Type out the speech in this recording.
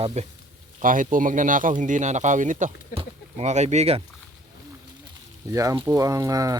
Grabe. Kahit po magnanakaw, hindi nanakawin ito. Mga kaibigan. Yan po ang